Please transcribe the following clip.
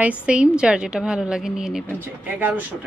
Price same, যার যেটা ভালো লাগে নিয়ে নেবেন। 1100 টাকা।